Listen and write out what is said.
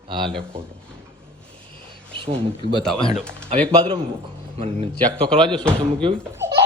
હા, લે ખોલો. શું મૂક્યું બતાવો હેડો. હવે એક બાજુ મૂક, મને ચેક તો કરવા જો શું શું મૂક્યું.